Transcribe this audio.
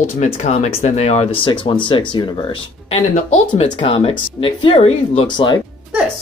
Ultimates comics than they are the 616 universe. And in the Ultimates comics, Nick Fury looks like this.